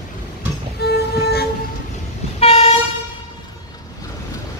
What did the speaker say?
(no speech)